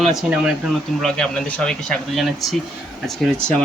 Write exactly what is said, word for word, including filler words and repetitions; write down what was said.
আছেন? আমার একটা নতুন ব্লগে আপনাদের সবাইকে স্বাগত জানাচ্ছি। আজকে হচ্ছে আমার।